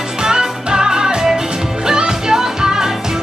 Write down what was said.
My body, close your eyes.